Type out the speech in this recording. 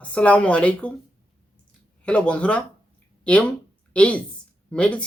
আসসালামু আলাইকুম। হ্যালো বন্ধুরা, MH medicine.